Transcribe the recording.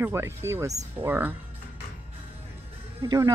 What he was for. I don't know.